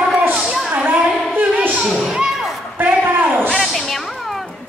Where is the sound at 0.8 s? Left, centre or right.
Right.